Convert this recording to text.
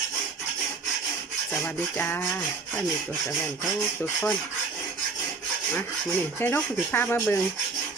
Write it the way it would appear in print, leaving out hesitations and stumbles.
สวัสดีจ้าท่านมีตัวตะแวนทุกทุกคน มามื้อนี้ใช้นกสิพามาเบิง